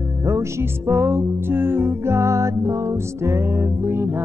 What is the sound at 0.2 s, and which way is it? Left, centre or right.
Music, right.